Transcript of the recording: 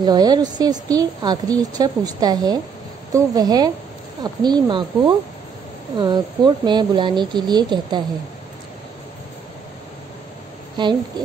Lawyer उससे उसकी आखिरी इच्छा पूछता है तो वह अपनी माँ को कोर्ट में बुलाने के लिए कहता है। एंड।